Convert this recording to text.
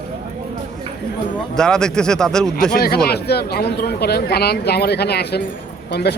যারা দেখতেছে তাদের উদ্দেশ্যে কিছু বলেন। আমন্ত্রণ করেন, জানান যে আমার এখানে আসেন, কম বেশ।